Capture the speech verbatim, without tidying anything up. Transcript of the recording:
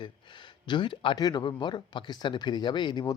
জহির আটই নভেম্বর পাকিস্তানে ফিরে যাবে। এরই মধ্যে।